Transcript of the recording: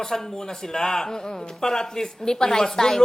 Muna sila. Para at least Hindi pa right time. iwas gulo.